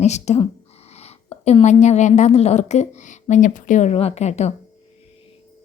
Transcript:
ഇഷ്ടം. മഞ്ഞ വേണ്ടാന്നുള്ളവർക്ക് മഞ്ഞപ്പൊടി ഒഴിവാക്കാം കേട്ടോ.